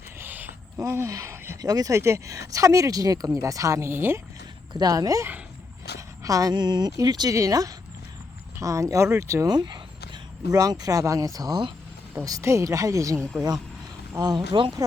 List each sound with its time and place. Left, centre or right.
0.2 s a sound: right
0.8 s speech: right
1.6 s speech: right
2.0 s speech: right
4.7 s speech: right
9.5 s a sound: right
10.5 s speech: right
13.1 s speech: centre
14.2 s speech: right